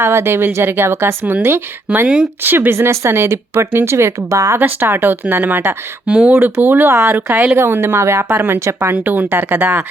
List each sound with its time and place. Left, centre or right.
0.0 s a woman's voice: right
4.6 s a woman's voice: right
7.3 s speech: centre
7.5 s a woman's voice: right